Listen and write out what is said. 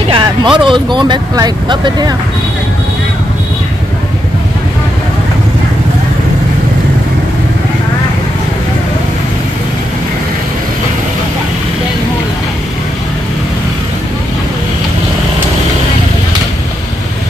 Got motos going back like up and down.